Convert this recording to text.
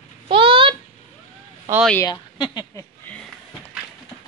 Put. Oh iya.